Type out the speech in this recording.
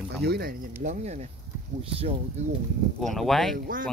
Ở dưới này nhìn lớn nha nè. Ui xô, cái quần quần nó quái.